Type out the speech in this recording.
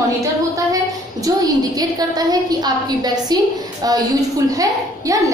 Monitor होता है जो इंडिकेट करता है कि आपकी वैक्सीन यूजफुल है या।